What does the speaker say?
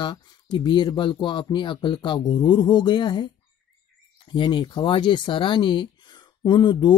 कि बीरबल को अपनी अकल का गुरूर हो गया है। यानी ख्वाजा सरा ने उन दो।